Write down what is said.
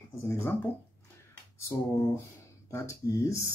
As an example. So that is